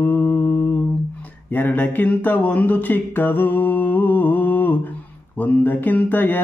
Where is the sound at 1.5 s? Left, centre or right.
Left.